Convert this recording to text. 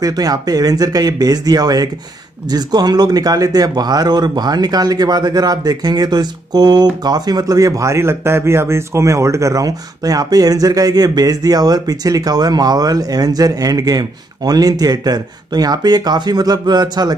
तो यहाँ पे एवेंजर का ये बेस दिया हुआ है एक, जिसको हम लोग निकाल लेते हैं बाहर। और बाहर निकालने के बाद अगर आप देखेंगे तो इसको काफी मतलब ये भारी लगता है। अभी इसको मैं होल्ड कर रहा हूँ। तो यहाँ पे एवेंजर का एक ये बेस दिया हुआ है, पीछे लिखा हुआ है Marvel Avenger end game only in theatre. तो यहाँ पे ये काफी मतलब अच्छा लगता।